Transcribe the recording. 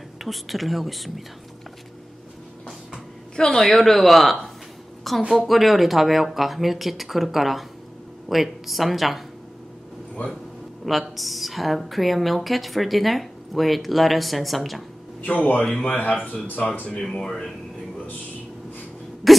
토스트를 해오겠습니다. 今日の夜は韓国料理食べようか。 밀키트 来るから。 With 쌈장. What? Let's have Korean meal kit for dinner with lettuce and 쌈장. 今日は you might have to talk to me more in English.